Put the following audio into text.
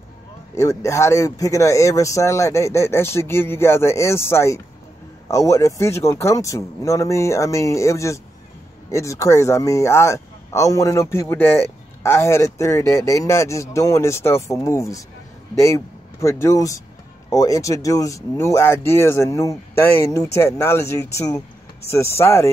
How they picking up every satellite, that should give you guys an insight of what the future gonna come to. You know what I mean? I mean, it's just crazy. I mean, I'm one of them people that I had a theory that they not just doing this stuff for movies. They produce or introduce new ideas and new things, new technology to society.